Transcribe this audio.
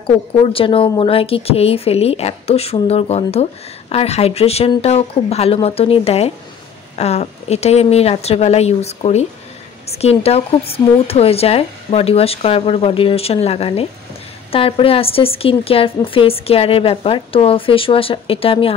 কোকোর যেন মনে হয় কি খেয়েই ফেলি, এত সুন্দর গন্ধ। আর হাইড্রেশনটাও খুব ভালো মতনই দেয়। এটাই আমি রাত্রেবেলা ইউজ করি। স্কিনটাও খুব স্মুথ হয়ে যায় বডি ওয়াশ করার পর বডি লোশন লাগানে। তারপরে আসছে skin care, face কেয়ারের ব্যাপার। তো ফেস ওয়াশ এটা আমি